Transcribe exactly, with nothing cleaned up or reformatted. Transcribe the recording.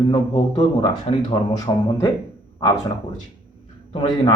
বিভিন্ন ভৌত এবং রাসায়নিক ধর্ম সম্বন্ধে আলোচনা করেছি। তোমরা যদি না